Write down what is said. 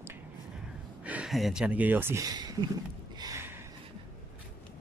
Ayan siya, nagyoyosi.